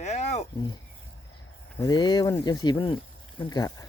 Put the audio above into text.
แล้ว นี่ บ่เด้ มันจังซี่มันกะ